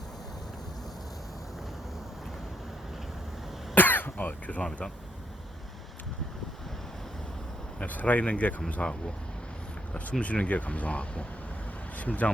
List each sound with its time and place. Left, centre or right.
3.8 s cough: left
7.8 s speech: left